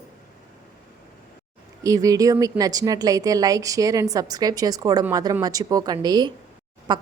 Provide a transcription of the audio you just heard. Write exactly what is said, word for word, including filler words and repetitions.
ఈ వీడియో మీకు నచ్చినట్లయితే like, share and subscribe చేసుకోవడం మాత్రం మర్చిపోకండి.